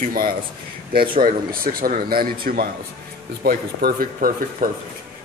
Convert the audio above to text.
Miles. That's right, only 692 miles. This bike is perfect, perfect, perfect.